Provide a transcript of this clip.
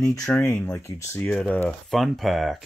Train like you'd see at a fun pack.